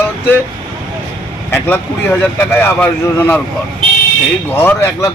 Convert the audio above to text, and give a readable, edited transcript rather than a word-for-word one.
হচ্ছে 1,20,000 টাকায় আবাস যোজনার ঘর। সেই ঘর 1 লাখ।